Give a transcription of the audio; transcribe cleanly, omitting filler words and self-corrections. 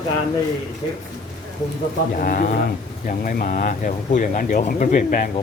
การได้เช็คคุมสต็อก ยังไม่มาเดี๋ยวผมพูดอย่างนั้นเดี๋ยวมันเปลี่ยนแปลงผม